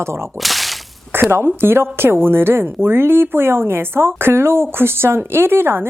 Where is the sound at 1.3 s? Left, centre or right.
Right.